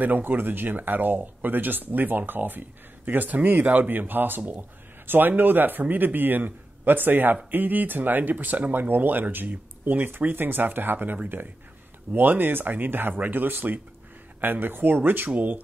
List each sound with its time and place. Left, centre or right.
0.0 s speech: right